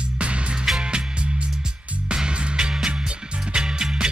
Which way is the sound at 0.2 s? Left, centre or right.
Right.